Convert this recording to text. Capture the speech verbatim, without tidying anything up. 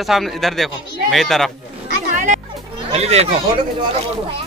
सामने इधर देखो मेरी तरफ, अली देखो। फोटो खिंचवा लो फोटो।